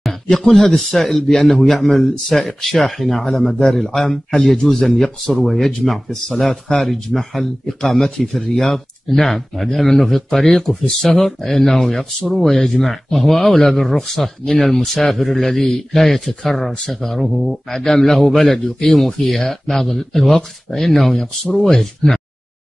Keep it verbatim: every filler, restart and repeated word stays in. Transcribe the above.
يقول هذا السائل بأنه يعمل سائق شاحنة على مدار العام، هل يجوز أن يقصر ويجمع في الصلاة خارج محل إقامته في الرياض؟ نعم، ما دام أنه في الطريق وفي السفر فإنه يقصر ويجمع، وهو أولى بالرخصة من المسافر الذي لا يتكرر سفره، ما دام له بلد يقيم فيها بعض الوقت فإنه يقصر ويجمع. نعم.